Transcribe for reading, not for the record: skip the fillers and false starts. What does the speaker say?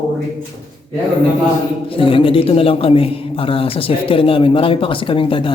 Sige, hanggang dito na lang kami para sa safety rin namin. Marami pa kasi kaming dadaan.